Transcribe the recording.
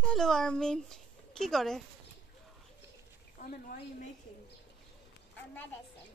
Hello Armin, কি করে? Armin, what are you making? A medicine.